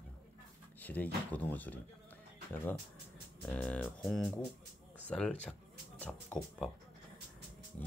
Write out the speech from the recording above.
시래기 고등어 조림. 그래서 홍국쌀 잡곡밥.